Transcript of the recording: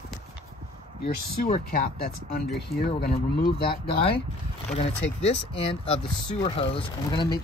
Your sewer cap that's under here, we're gonna remove that guy. We're gonna take this end of the sewer hose and we're gonna make